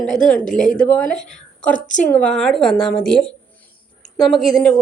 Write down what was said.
ഇത് കണ്ടില്ലേ, ഇതുപോലെ കുറച്ചിങ്ങ് വാടി വന്നാൽ മതിയേ. നമുക്കിതിന്റെ.